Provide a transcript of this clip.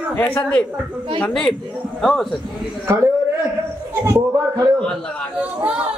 ए संदीप, संदीप, ओ संदीप। खड़े हो रे, ओवर खड़े हो।